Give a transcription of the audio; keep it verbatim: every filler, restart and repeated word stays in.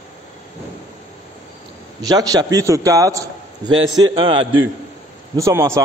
Jacques chapitre quatre, versets un à deux. Nous sommes ensemble.